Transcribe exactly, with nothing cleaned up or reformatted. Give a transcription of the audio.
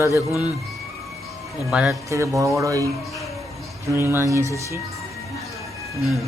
দেখুন, এই বাজার থেকে বড় বড় এই চিংড়ি মাছ নিয়ে এসেছি। হুম।